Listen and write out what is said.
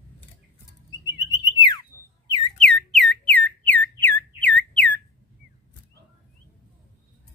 (no speech)